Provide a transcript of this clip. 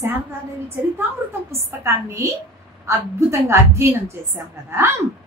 శారదాదేవి చరితామృతం పుస్తకాన్ని అద్భుతంగా అధ్యయనం చేశాం కదా.